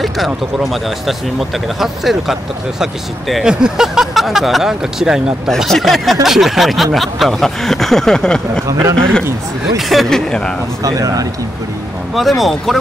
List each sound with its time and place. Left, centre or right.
0.0 s speech: centre
8.6 s speech: right
9.8 s speech: centre
10.8 s speech: right
12.2 s speech: centre